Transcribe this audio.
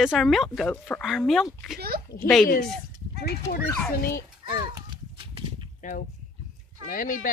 Is our milk goat for our milk babies. He is 3/4 Simmental, or no, let me back.